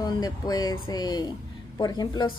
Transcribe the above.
Donde pues, por ejemplo,